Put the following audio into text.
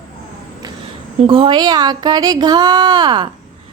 ঘয়ে আকারে ঘা।